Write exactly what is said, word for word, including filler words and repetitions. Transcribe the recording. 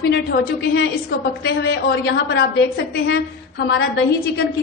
Minute हो चुके हैं इसको पकते हुए और यहाँ पर आप देख सकते हैं हमारा दही चिकन की।